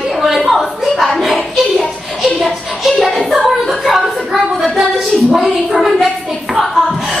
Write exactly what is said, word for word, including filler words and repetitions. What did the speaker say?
Here when I fall asleep at night. Idiot, idiot, idiot. And somewhere in the crowd is a girl with a gun and she's waiting for my next big fuck up.